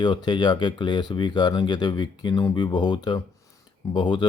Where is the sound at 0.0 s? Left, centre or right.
Centre.